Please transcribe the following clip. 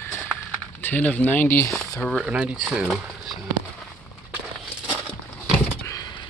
10 of 93, 92. So.